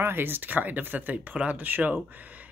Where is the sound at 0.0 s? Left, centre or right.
Right.